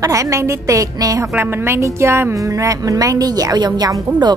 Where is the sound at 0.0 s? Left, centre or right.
Right.